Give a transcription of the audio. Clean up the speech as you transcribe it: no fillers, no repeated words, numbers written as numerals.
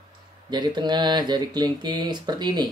Jari tengah, jari kelingking seperti ini.